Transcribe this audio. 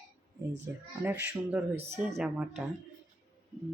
এই যে অনেক সুন্দর হয়েছে জামাটা।